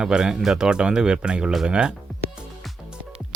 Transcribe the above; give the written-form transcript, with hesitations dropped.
பாருங்கள், இந்த தோட்டம் வந்து விற்பனைக்கு உள்ளதுங்க.